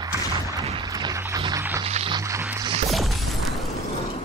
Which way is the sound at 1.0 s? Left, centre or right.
Centre.